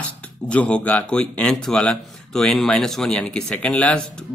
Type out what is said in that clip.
जो होगा कोई nth वाला, तो n-1 यानी कि सेकेंड लास्ट।